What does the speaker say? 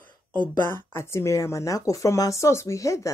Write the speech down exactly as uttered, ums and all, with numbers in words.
Ọba àti Mariam Anako. From our source, we heard that.